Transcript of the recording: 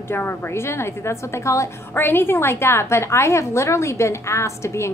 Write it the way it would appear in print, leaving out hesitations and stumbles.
Dermabrasion, I think that's what they call it, or anything like that. But I have literally been asked to be in